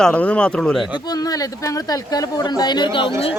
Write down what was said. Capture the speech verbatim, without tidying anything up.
അടവെന്ന് മാത്രമേ ഉള്ളൂ അല്ലേ? ഇതിപ്പോ ഒന്നുമല്ല, ഇതിപ്പോ ഞങ്ങൾ തൽക്കാലം ഇവിടെ ഉണ്ടായിരുന്ന ഒരു കവുങ്ങ്.